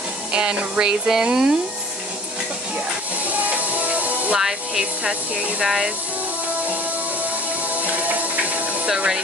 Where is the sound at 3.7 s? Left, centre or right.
Right.